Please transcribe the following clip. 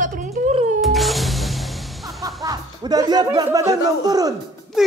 Nggak turun-turun. Udah diet berat badan belum turun.